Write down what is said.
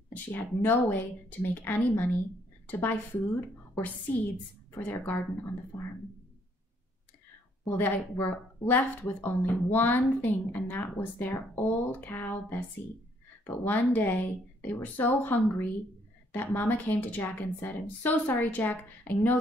And she had no way to make any money to buy food or seeds for their garden on the farm. Well, they were left with only one thing, and that was their old cow, Bessie. But one day they were so hungry that Mama came to Jack and said, "I'm so sorry, Jack. I know